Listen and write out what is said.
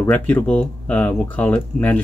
Reputable, we'll call it,